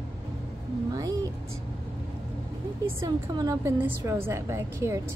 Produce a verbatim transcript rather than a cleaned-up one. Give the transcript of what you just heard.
Might, might be some coming up in this rosette back here too.